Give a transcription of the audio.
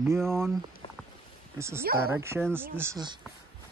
Neon. This is directions. This is.